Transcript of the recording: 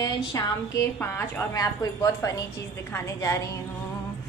शाम के 5 और मैं आपको एक बहुत फ़नी चीज़ दिखाने जा रही हूँ।